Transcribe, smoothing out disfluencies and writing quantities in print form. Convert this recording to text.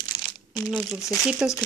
Unos dulcecitos que